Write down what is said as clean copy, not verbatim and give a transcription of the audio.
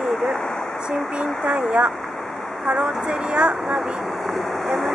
ール、新品タイヤ、カロツェリアナビ。